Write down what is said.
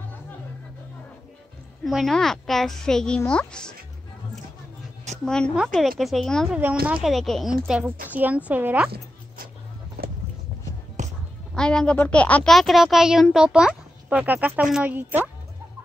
Bueno, acá seguimos. Bueno, que de que seguimos desde una que de que interrupción severa. Ay, venga, porque acá creo que hay un topo. Porque acá está un hoyito.